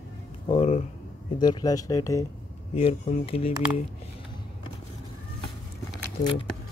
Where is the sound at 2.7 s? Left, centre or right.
Left.